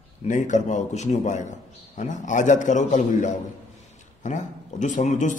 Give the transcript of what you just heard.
नहीं कर पाओगे, कुछ नहीं हो पाएगा, है ना। आज याद करोगे कल भूल जाओगे, है ना। और जो